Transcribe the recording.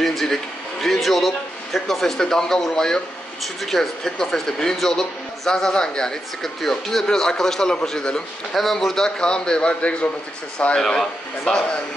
Birincilik. Birinci olup Teknofest'te damga vurmayı, üçüncü kez Teknofest'te birinci olup zan zan zan yani hiç sıkıntı yok. Şimdi biraz arkadaşlarla röportaj edelim. Hemen burada Kaan Bey var, Dex Robotics'in sahibi. Merhaba.